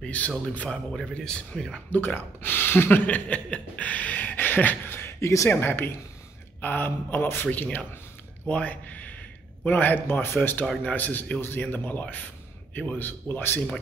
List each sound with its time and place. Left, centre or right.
0.0 s a man's voice: left
1.9 s speech: left
3.3 s a sound: centre
5.5 s speech: left